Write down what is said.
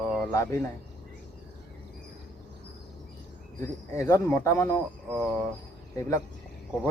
লাভেই নাই। যদি এজন মতা মানুহ সেইবিলাক ক'ব।